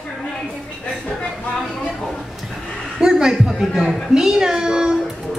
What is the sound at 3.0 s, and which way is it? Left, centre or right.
A woman's voice, centre.